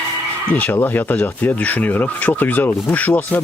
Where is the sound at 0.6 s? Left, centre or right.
Left.